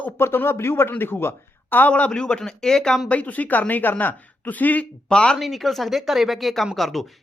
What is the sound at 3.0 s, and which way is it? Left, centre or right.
Speech, left.